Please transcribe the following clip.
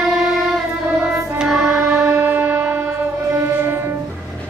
Jezus mały.